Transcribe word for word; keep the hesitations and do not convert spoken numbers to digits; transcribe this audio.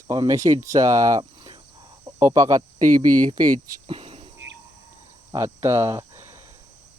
O message sa Opakat T V page. At uh,